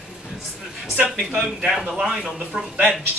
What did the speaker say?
Sent me phone down the line on the front bench.